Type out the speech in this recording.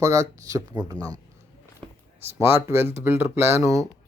చెప్పుకుంటున్నాం. Smart wealth builder plan.